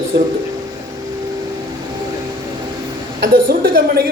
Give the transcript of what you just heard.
சுருட்டு. அந்த சுருட்டு கம்பெனிக்கு.